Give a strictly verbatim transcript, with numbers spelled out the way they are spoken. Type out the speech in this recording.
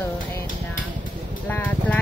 And uh, La.